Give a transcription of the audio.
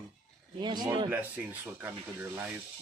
More Yes, Lord. Blessings will come into their life.